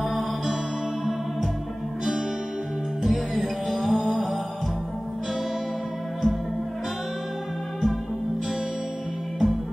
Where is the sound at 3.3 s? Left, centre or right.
Centre.